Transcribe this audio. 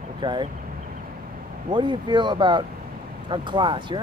Okay. What do you feel about a class? You're